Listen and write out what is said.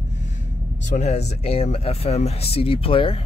This one has AM, FM, CD player.